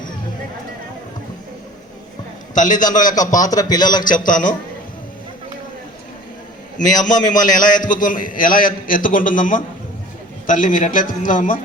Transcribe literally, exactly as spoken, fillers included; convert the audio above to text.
తల్లిదండ్రుల యొక్క పాత్ర పిల్లలకు చెప్తాను. మీ అమ్మ మిమ్మల్ని ఎలా ఎత్తుకుతు ఎలా ఎత్- ఎత్తుకుంటుందమ్మా? తల్లి, మీరు ఎట్లా ఎత్తుకుంటారమ్మా?